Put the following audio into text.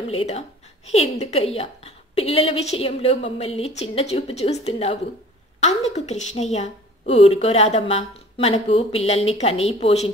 లేదా? ఎందుకయ్యా పిల్లల విషయంలో మమ్మల్ని చిన్న చూపు చూస్తున్నావు? అందుకు కృష్ణయ్య, ఊరుకోరాదమ్మా, మనకు పిల్లల్ని కని పోషించ.